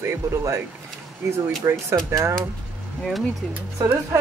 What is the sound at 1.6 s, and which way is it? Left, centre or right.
Speech, right.